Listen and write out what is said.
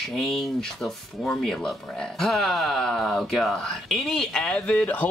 Change the formula, Brad. Oh, God. Any avid